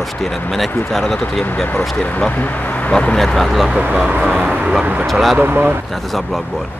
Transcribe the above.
Baross téren menekültáradatot, én ugye Baross téren lakom, illetve hát lakunk a családommal, tehát az ablakból.